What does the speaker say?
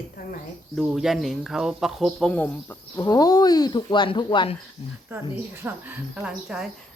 ทางไหน ดูย่าหนิงเขาประคบประหงม โอ้ยทุกวันทุกวัน ตอนนี้กำลังใช้